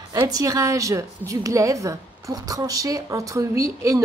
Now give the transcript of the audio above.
Un tirage du glaive pour trancher entre oui et non.